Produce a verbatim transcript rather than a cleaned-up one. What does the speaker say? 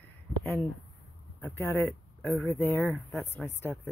And I've got it over there. That's my stuff.